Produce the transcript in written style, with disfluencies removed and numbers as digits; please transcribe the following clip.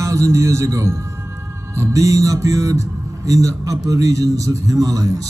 Years ago, a being appeared in the upper regions of Himalayas.